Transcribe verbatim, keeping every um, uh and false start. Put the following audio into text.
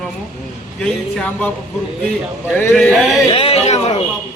Jai Shyam Babu గురుకి Jai. Shyam Babu.